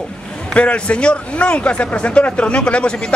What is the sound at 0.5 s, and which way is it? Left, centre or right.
A man's voice, left.